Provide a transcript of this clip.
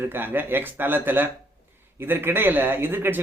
இருக்காங்க எக்ஸ் தளத்தில். இதற்கிடையில எதிர்க்கட்சி.